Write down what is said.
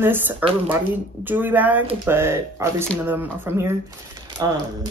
This Urban Body jewelry bag, but obviously none of them are from here.